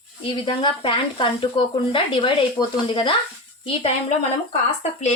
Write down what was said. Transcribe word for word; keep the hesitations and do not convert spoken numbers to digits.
ఈ విధంగా pant కంటుకోకుండా divide అయిపోతుంది కదా. ఈ టైంలో మనము కాస్త ఫ్లేమ్.